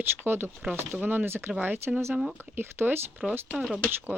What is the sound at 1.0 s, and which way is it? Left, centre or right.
Speech, right.